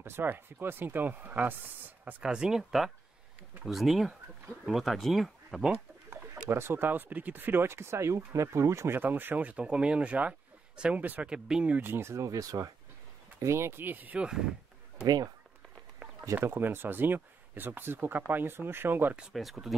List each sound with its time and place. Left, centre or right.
0.0 s speech: right
2.2 s speech: centre
6.5 s speech: right
8.9 s speech: right
11.2 s speech: centre
11.8 s speech: right
12.1 s speech: right
13.4 s speech: right
14.1 s speech: centre
16.4 s speech: right
19.3 s speech: centre